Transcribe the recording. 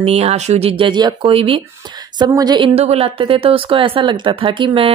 आशू, जीजा जी या कोई भी, सब मुझे इंदु बुलाते थे। तो उसको ऐसा लगता था कि मैं